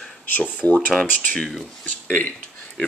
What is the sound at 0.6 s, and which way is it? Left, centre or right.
Speech, left.